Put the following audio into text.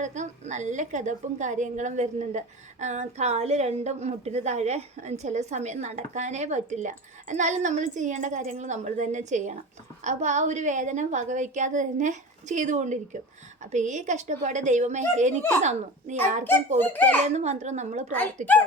നല്ല കിതപ്പും കാര്യങ്ങളും വരുന്നുണ്ട്. കാല് രണ്ടും മുട്ടിന് താഴെ ചില സമയം നടക്കാനേ പറ്റില്ല. എന്നാലും നമ്മൾ ചെയ്യേണ്ട കാര്യങ്ങൾ നമ്മൾ തന്നെ ചെയ്യണം. അപ്പോൾ ആ ഒരു വേദന വകവയ്ക്കാതെ തന്നെ ചെയ്തുകൊണ്ടിരിക്കും. അപ്പോൾ ഈ കഷ്ടപ്പാട് ദൈവമേ എനിക്ക് തന്നു, നീ ആർക്കും കൊടുക്കല്ലേന്ന് മാത്രം നമ്മൾ പ്രാർത്ഥിക്കുക.